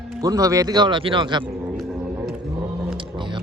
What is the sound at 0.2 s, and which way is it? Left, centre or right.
Speech, centre.